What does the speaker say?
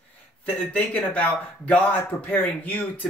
Thinking about God preparing you to